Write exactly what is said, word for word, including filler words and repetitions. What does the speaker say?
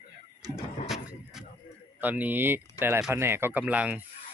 ตอนนี้หลาย ๆ แผนกก็กำลัง